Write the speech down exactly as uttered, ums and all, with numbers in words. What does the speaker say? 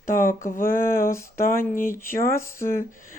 Так, в останній час.